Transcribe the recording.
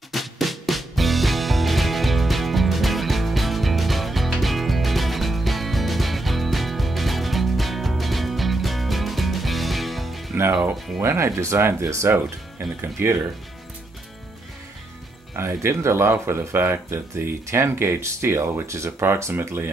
Now, when I designed this out in the computer, I didn't allow for the fact that the 10 gauge steel, which is approximately